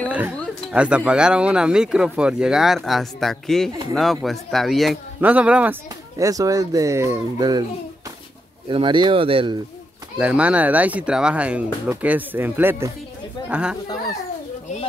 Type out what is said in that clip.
Hasta pagaron una micro por llegar hasta aquí. No, pues está bien. No son bromas. Eso es del el marido de la hermana de Daisy, trabaja en lo que es en flete. Ajá.